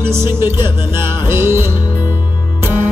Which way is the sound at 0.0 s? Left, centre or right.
Right.